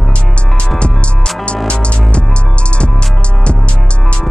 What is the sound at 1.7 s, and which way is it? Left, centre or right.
Music, left.